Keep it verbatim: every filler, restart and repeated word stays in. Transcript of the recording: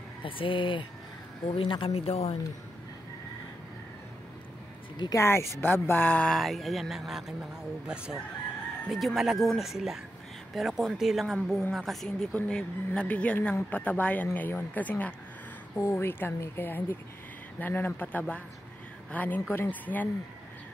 Kasi uwi na kami doon. Sige guys, bye-bye. Ayan na ang aking mga ubas. Oh. Medyo malago na sila. Pero konti lang ang bunga kasi hindi ko nabigyan ng patabayan ngayon. Kasi nga uuwi kami. Kaya hindi na ano ng pataba. Anin ko rin yan.